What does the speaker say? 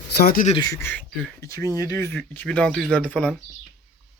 Saati de düşüktü. 2700 2600'lerde falan.